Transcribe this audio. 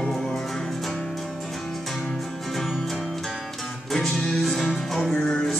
Witches and ogres.